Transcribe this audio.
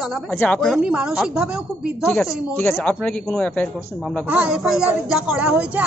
জানাবে। আচ্ছা, এমনি মানসিকভাবেও খুব বিধ্বস্ত এই মুহূর্তে। ঠিক আছে, আপনারা কি কোনো এফআইআর করছেন, মামলা করছেন? হ্যাঁ, এফআইআর যা করা হয়েছে।